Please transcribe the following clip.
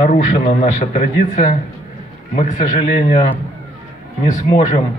Нарушена наша традиция. Мы, к сожалению, не сможем.